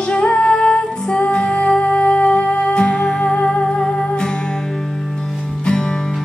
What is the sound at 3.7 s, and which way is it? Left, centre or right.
Music, left.